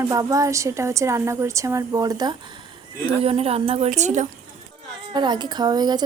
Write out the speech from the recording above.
বাবা, আর সেটা হচ্ছে রান্না করছে আমার বড়দা, দুজনে রান্না করছিল। আর আগে খাওয়া হয়ে গেছে।